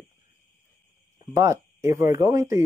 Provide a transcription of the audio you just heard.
But if we're going to